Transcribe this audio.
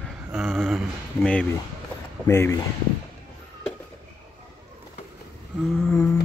Maybe.